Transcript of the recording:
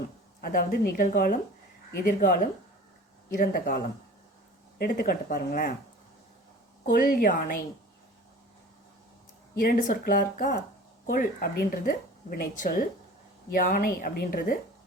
அதாவது நிகழ்காலம், எதிர்காலம், இறந்த காலம். எடுத்துக்காட்டு பாருங்களேன். கொல் யானை. இரண்டு சொற்களாக இருக்கா? கொல் அப்படின்றது வினைச்சொல், யானை அப்படின்றது